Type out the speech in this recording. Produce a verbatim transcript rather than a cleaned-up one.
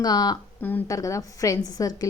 ఉంటారు కదా friends circle.